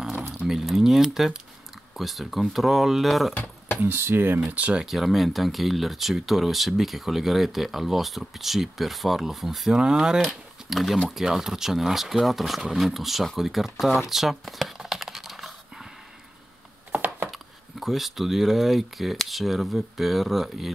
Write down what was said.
Meglio di niente. Questo è il controller. Insieme c'è chiaramente anche il ricevitore USB che collegherete al vostro PC per farlo funzionare. Vediamo che altro c'è nella scatola, sicuramente un sacco di cartaccia. Questo direi che serve per